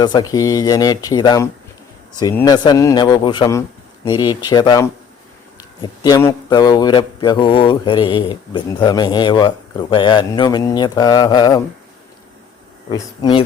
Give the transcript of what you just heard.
സഖീജനേക്ഷിതാം സ്വിന്നസന്നവപുഷം നിരീക്ഷ്യതാം നിത്യമുക്തവൗരപ്യഹോ ഹരേ ബന്ധമേവ കൃപയാന്വമന്യഥാ.